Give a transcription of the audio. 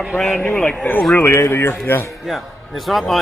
Brand new like this. Oh, really? Eh, the year? Yeah. Yeah. It's not my.